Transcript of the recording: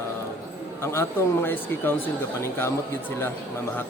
Ang atong mga SK Council gapaningkamot gyud sila nga.